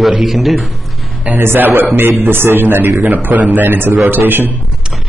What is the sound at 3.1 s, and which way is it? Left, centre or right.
A man's voice, right.